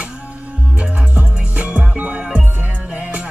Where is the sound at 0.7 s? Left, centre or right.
Right.